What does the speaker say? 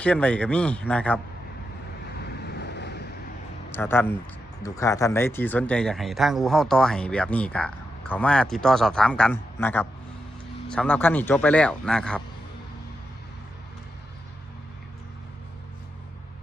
เขียนไว้ก็มีนะครับ ถ้าท่านลูกค้าท่านใดที่สนใจอยากให้ทางอู่เฮาต่อให้แบบนี้ก็เข้ามาติดต่อสอบถามกันนะครับ สำหรับคันนี้จบไปแล้วนะครับ